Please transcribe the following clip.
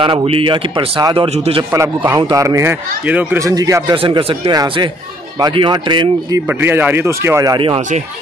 आना भूल ही गया कि प्रसाद और जूते चप्पल आपको कहाँ उतारने हैं। ये तो कृष्ण जी के आप दर्शन कर सकते हो यहाँ से। बाकी वहाँ ट्रेन की पटरियाँ जा रही है तो उसकी आवाज़ आ रही है वहाँ से।